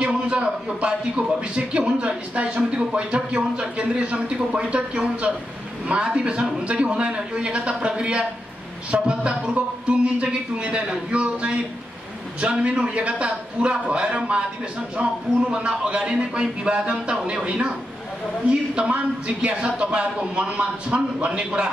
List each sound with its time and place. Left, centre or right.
0.0 s a man's voice: right
15.5 s speech: centre